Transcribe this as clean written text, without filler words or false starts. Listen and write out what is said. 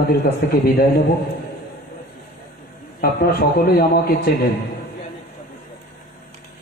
আপনাদের কাছ থেকে বিদায় নেব। আপনারা সকলেই আমাকে চেনেন।